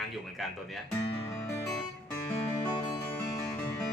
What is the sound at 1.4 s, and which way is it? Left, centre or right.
Music, centre.